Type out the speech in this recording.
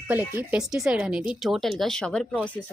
మొక్కలకి పెస్టిసైడ్ అనేది టోటల్గా షవర్ ప్రాసెస్.